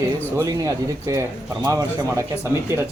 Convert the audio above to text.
ಸೋಲಿನ ಅದು ಇದಕ್ಕೆ ಪರಾಮರ್ಶೆ ಮಾಡೋಕ್ಕೆ ಸಮಿತಿ ರಚನೆ.